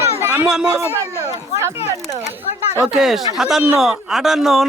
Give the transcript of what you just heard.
আম্মু আম্মু। ওকে, 57, 58।